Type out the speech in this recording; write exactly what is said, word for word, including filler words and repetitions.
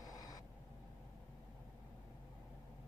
(no speech)